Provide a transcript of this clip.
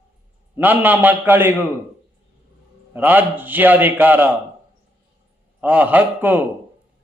ನನ್ನ ಮಕ್ಕಳಿಗೂ ರಾಜ್ಯಾಧಿಕಾರ, ಆ ಹಕ್ಕು.